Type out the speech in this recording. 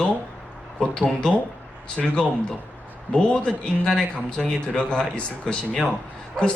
고통도 즐거움도 모든 인간의 감정이 들어가 있을 것이며 그.